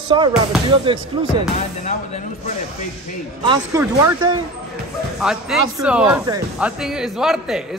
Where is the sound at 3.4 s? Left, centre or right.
Centre.